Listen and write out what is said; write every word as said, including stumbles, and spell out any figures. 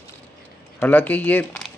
हालांकि ये।